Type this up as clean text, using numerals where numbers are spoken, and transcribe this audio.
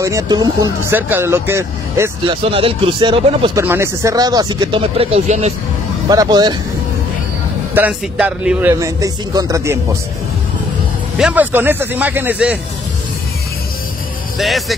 Avenida Tulum, cerca de lo que es la zona del crucero, bueno, pues permanece cerrado, así que tome precauciones para poder transitar libremente y sin contratiempos. Bien, pues con estas imágenes de este